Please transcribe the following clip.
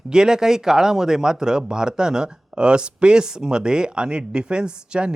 गेल्या काही काळामध्ये मात्र भारतानं स्पेसमध्ये आणि डिफेन्सच्या.